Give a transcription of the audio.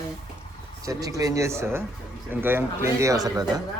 Church clean చేస్తా, ఇంకా ఏం క్లీన్ చేయ అవసరం లేదా?